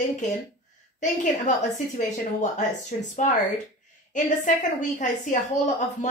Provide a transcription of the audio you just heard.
Thinking about a situation and what has transpired. In the second week, I see a whole lot of money.